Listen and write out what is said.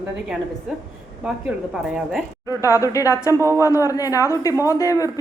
1:30-ക്കാണ് bus. ബാക്കിയുള്ളത് പറയാതെ കേട്ടോ. ആദുട്ടിയുടെ അച്ഛൻ പോവാന്ന് പറഞ്ഞാൽ ആദുട്ടി മോന്തയെ.